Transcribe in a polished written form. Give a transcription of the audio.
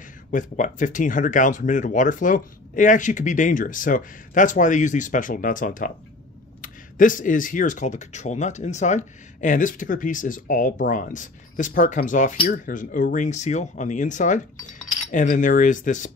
With what, 1,500 gallons per minute of water flow, it actually could be dangerous. So that's why they use these special nuts on top. This is here is called the control nut inside, and this particular piece is all bronze. This part comes off here. There's an O-ring seal on the inside, and then there is this